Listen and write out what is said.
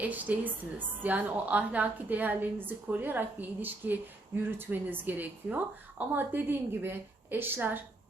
Eş değilsiniz. Yani o ahlaki değerlerinizi koruyarak bir ilişki yürütmeniz gerekiyor. Ama dediğim gibi eşler.